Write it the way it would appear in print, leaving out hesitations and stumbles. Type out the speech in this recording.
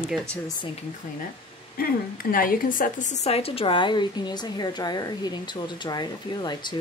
Get it to the sink and clean it. Now you can set this aside to dry, or you can use a hair dryer or heating tool to dry it if you like to.